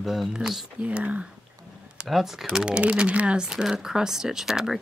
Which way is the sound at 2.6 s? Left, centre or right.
Centre.